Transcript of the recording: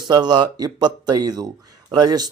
2025. Rajesh.